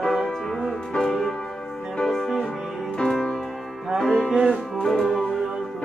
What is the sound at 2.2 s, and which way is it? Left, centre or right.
Music, centre.